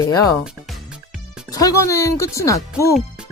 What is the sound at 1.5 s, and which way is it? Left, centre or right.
Speech, centre.